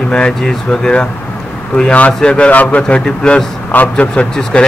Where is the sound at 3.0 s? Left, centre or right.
Centre.